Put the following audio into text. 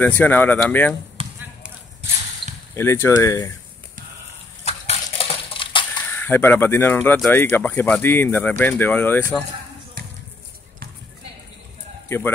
Atención ahora también. El hecho de... Hay para patinar un rato ahí, capaz que patín de repente o algo de eso. Que por